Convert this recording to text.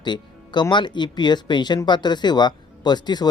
कमाल EPS पेन्शनपात्र सेवा 35.